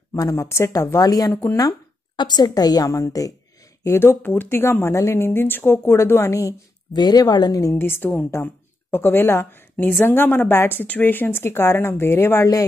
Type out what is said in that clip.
మనం అప్సెట్ అవ్వాలి అనుకున్నాం, అప్సెట్ అయ్యామంతే. ఏదో పూర్తిగా మనల్ని నిందించుకోకూడదు అని వేరే వాళ్ళని నిందిస్తూ ఉంటాం. ఒకవేళ నిజంగా మన బ్యాడ్ సిచ్యువేషన్స్కి కారణం వేరే వాళ్లే.